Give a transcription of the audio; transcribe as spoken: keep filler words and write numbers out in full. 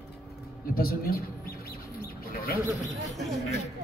¿Les paso el mío? Hola, hola.